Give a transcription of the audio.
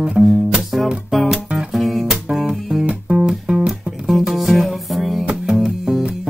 Just up off the key and get yourself free.